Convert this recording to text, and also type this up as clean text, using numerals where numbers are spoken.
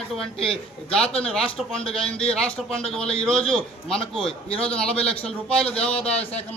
అటువంటి జాతరని రాష్ట్ర పండుగ అయింది. రాష్ట్ర పండుగ వల్ల ఈరోజు మనకు 40 లక్షల రూపాయలు దేవాదాయ శాఖ.